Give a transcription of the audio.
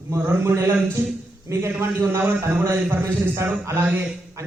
2-3 నెలల నుంచి మీకు ఎటువంటి ఉన్నా కూడా తను కూడా ఇన్ఫర్మేషన్ ఇస్తాడు. అలాగే.